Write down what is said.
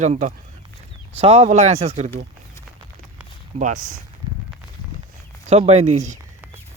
পর্যন্ত সব লাগাই শেষ করে দেবো। বাস, সব বাই দিয়েছি।